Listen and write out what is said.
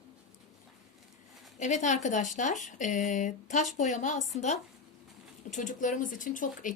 Evet arkadaşlar, taş boyama aslında çocuklarımız için çok